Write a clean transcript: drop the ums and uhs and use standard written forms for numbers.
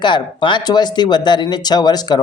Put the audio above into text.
5 વર્ષથી વધારીને 6 વર્ષ.